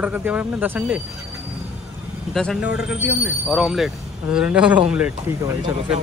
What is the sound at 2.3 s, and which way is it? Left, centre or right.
Speech, centre.